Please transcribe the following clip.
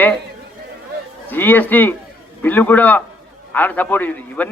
GST bill కూడా ఆయన support చేసింది. ఇవన్నీ.